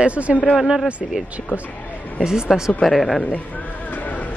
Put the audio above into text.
Eso siempre van a recibir, chicos. Ese está súper grande.